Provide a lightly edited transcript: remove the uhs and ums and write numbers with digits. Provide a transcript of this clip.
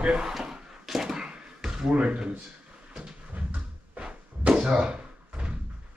Okay. Ruhe weg damit. So.